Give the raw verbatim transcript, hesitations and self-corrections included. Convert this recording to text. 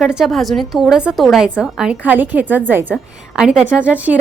कडच्या बाजूने थोडंसं तोडायचं आणि खाली खेचत जायचं आणि त्याच्या ज्या शिरा.